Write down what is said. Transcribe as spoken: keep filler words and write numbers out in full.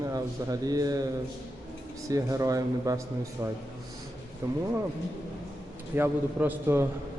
А взагалі всіх героїв Небесної Сотні. Тому я буду просто.